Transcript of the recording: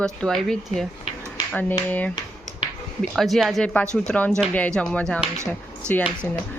વસ્તુ આવી છે. અને હજી આજે પાછું ત્રણ જગ્યાએ જમવા જવાનું છે જીએનસીને.